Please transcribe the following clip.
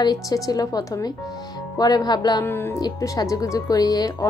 ইচ্ছে ছিল প্রথমে, পরে ভাবলাম একটু সাজুগুজু করিয়ে।